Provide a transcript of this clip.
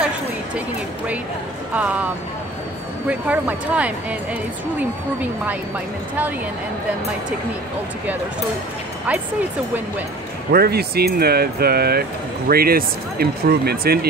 Actually taking a great part of my time, and it's really improving my mentality and then my technique altogether. So I'd say it's a win-win. Where have you seen the greatest improvements in?